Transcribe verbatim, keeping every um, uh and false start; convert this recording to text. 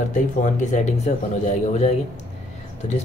करते ही फ़ोन की सेटिंग से ओपन हो जाएगी हो जाएगी। तो जिस।